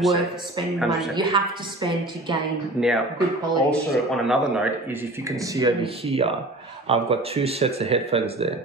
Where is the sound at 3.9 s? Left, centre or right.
Centre.